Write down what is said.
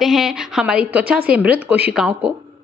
हैं हमारी त्वचा से मृत कोशिकाओं को।